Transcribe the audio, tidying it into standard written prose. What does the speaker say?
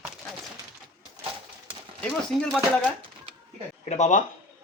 আচ্ছা। এগুলো সিঙ্গেল বাচ্চা লাগায়, ঠিক আছে। এটা বাবা।